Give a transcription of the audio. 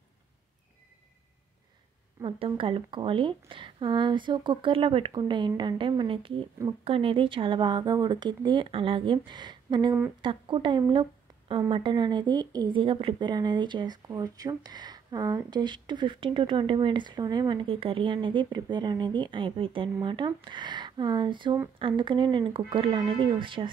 మొత్తం కలుపుకోవాలి. సో కుక్కర్లో పెట్టుకుంటే ఏంటంటే మనకి ముక్క అనేది చాలా బాగా ఉడికిద్ది. అలాగే మనం తక్కువ టైంలో మటన్ అనేది ఈజీగా ప్రిపేర్ అనేది చేసుకోవచ్చు. జస్ట్ 15 to 20 మినిట్స్లోనే మనకి కర్రీ అనేది ప్రిపేర్ అనేది అయిపోయింది అనమాట. సో అందుకనే నేను కుక్కర్లో అనేది యూస్ చేస్తాను.